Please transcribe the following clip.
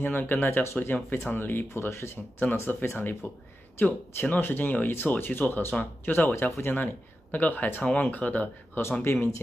天呢，跟大家说一件非常离谱的事情，真的是非常离谱。就前段时间有一次我去做核酸，就在我家附近那里，那个海昌万科的核酸便民。